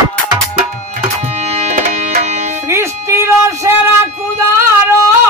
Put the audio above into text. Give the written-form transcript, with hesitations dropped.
সৃষ্টির সেরা কুদার।